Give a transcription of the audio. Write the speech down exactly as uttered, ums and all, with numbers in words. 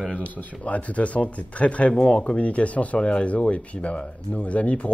Les réseaux sociaux. Ah, de toute façon, tu es très très bon en communication sur les réseaux et puis bah, nos amis pourront